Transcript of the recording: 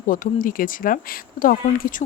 প্রথম দিকে ছিলাম, তো তখন কিছু।